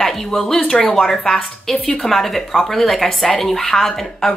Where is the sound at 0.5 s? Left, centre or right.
Left.